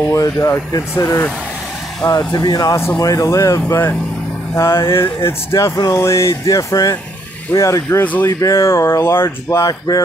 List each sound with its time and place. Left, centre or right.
0.2 s speech: left
2.0 s speech: left
3.0 s speech: left
3.6 s speech: left
8.0 s speech: left
8.3 s speech: left
9.6 s speech: left